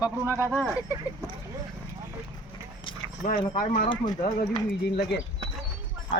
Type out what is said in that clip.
पकडू नका तर. काय मारत म्हणतं गजी लगे.